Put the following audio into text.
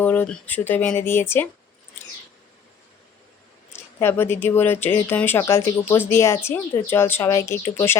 সুতো বেঁধে দিয়েছে। তারপর দিদি বললো, যেহেতু আমি সকাল থেকে উপোস দিয়ে আছি, তো চল সবাইকে একটু প্রসাদ।